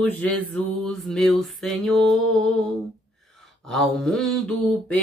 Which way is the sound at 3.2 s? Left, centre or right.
Centre.